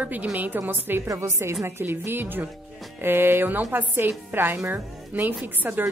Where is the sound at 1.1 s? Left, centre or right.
Right.